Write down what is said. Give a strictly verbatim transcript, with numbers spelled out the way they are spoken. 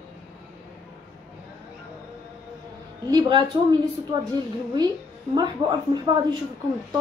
اللي بغاتو mini sautoir ديال القلوي مرحبا الف مرحبا. غادي نشوف لكم.